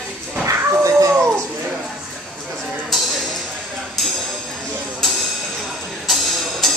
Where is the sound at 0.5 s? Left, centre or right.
Right.